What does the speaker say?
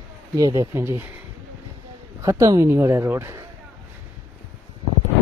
ये देखें जी, ख़त्म ही नहीं हो रहा है रोड।